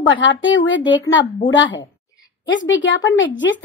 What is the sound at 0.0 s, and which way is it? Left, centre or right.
Speech, left.